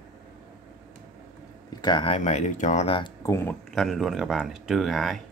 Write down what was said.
Thì cả hai máy đều cho là cùng một lần luôn các bạn, -2.